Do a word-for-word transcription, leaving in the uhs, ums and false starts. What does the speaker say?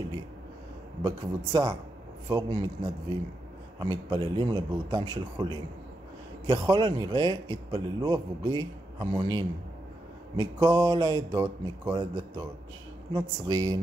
שלי בקבוצה פורום מתנדבים המתפללים לבריאותם של חולים. ככל הנראה התפללו עבורי המונים, מכל העדות, מכל הדתות, נוצרים.